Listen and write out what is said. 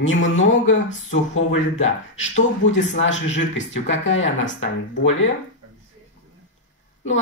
Немного сухого льда. Что будет с нашей жидкостью? Какая она станет? Более? Ну,